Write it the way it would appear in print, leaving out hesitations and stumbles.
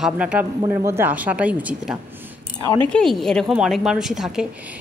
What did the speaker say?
ভাবনাটা মনের মধ্যে আসাটাই উচিত না। অনেকেই এরকম অনেক মানুষই থাকে।